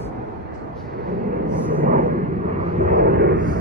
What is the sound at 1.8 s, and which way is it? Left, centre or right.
Vehicle, right.